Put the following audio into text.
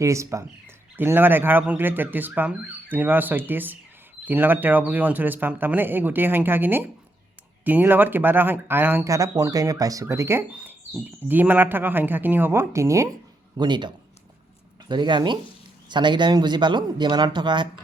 30 পাম। 3ৰ লগত 11 পূৰণ কৰিলে 33 পাম। 3 12 36, 3ৰ লগত 13 পূৰণ কৰিলে 39 পাম। তাৰমানে এই গোটেই সংখ্যাখিনি 3ৰ লগত কিবা এটা আন সংখ্যা এটা পূৰণ কৰি আমি পাইছোঁ। গতিকে দ্বিমালাত থকা সংখ্যাখিনি হ'ব 3ৰ গুণিতক। গতিকে আমি চানেকিটো আমি বুজি পালোঁ, দ্বিমালাত থকা।